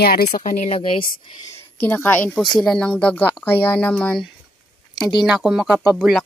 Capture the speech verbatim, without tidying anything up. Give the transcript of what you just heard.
Nangyari sa kanila guys, kinakain po sila ng daga. Kaya naman hindi na ako makapabulak.